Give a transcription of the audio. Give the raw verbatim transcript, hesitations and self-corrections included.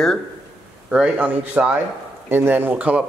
Right, on each side, and then we'll come up.